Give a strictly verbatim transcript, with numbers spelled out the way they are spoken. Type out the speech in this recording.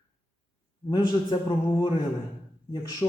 Ми вже це проговорили. Якщо